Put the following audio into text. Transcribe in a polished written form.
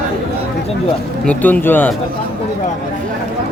নতুন জোয়ান।